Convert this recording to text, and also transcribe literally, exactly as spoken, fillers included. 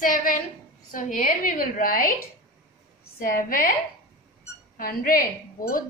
seven. So here we will write seven hundred. Both.